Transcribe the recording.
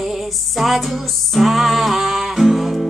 Side to side.